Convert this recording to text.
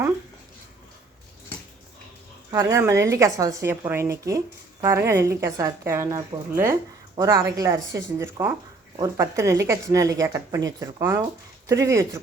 பாருங்கள், நம்ம நெல்லிக்காய் சாதம் செய்ய போகிறோம் இன்றைக்கி. பாருங்கள், நெல்லிக்காய் சாதம் தேவையான பொருள்: ஒரு அரை கிலோ அரிசி செஞ்சுருக்கோம். ஒரு 10 நெல்லிக்காய் சின்ன நெல்லிக்காய் கட் பண்ணி வச்சுருக்கோம், துருவி வச்சுருக்கோம்.